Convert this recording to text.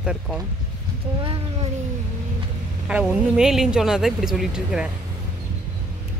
இருக்கும். ஆனால் ஒன்றுமே இல்லைன்னு சொன்னதான் இப்படி சொல்லிட்டு இருக்கிறேன்.